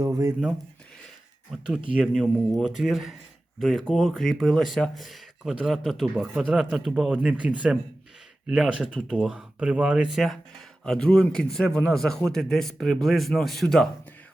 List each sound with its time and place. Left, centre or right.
0.0 s speech: right
1.9 s speech: centre
7.2 s speech: centre
10.8 s speech: centre